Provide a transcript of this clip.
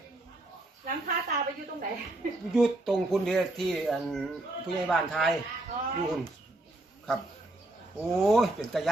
หลังคาตาไปอยู่ตรงไหน อยู่ตรงคุณเดชที่อันผู้ใหญ่บ้านไทยอยู่หุ่นครับ โอ้ยเป็นตะ